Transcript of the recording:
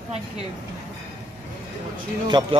Thank you. Cappuccino.